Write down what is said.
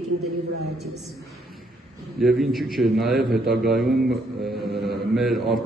The new varieties. Եվ ինչու՞ չէ, նաև հետագայում մեր։